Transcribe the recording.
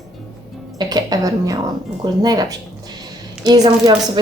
Jakie ever miałam. W ogóle najlepsze. I zamówiłam sobie